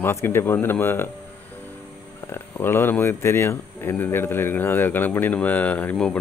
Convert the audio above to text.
Masking tape வந்து நம்ம ஓரளவு நமக்கு தெரியும் எந்தெந்த இடத்துல இருக்குன்னு, அதை கணக்கு பண்ணி நம்ம ரிமூவ்.